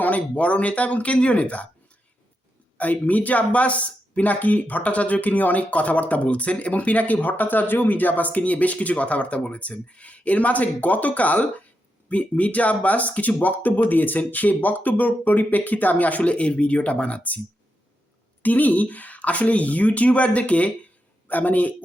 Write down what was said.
অনেক বড় নেতা এবং কেন্দ্রীয় নেতা। এই মির্জা আব্বাস পিনাকি ভট্টাচার্যকে নিয়ে অনেক কথাবার্তা বলছেন এবং পিনাকি ভট্টাচার্যও মির্জা আব্বাসকে নিয়ে বেশ কিছু কথাবার্তা বলেছেন। এর মাঝে গতকাল মির্জা আব্বাস কিছু বক্তব্য দিয়েছেন, সেই বক্তব্যের পরিপ্রেক্ষিতে আমি আসলে এই ভিডিওটা বানাচ্ছি। তিনি আসলে ইউটিউবারদেরকে মানে